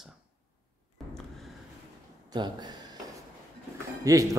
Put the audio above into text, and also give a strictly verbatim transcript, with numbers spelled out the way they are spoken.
Так. Есть два.